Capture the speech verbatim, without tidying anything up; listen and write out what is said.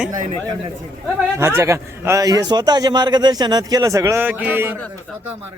नाही नाही, कन्नडची. अच्छा का? अं, हे स्वतःच्या मार्गदर्शनात केलं सगळं की? स्वतः मार्ग.